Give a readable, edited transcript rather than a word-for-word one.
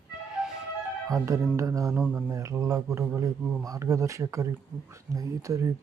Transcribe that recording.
ಆದ್ದರಿಂದ ನಾನು ನನ್ನ ಎಲ್ಲ ಗುರುಗಳಿಗೂ, ಮಾರ್ಗದರ್ಶಕರಿಗೂ, ಸ್ನೇಹಿತರಿಗೂ.